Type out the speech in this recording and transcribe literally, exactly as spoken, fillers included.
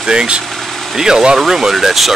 things. And you got a lot of room under that sucker.